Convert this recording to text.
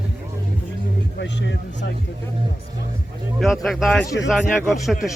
Powinno być 21 sali do 19. Piotrek, daje ci za niego 3000.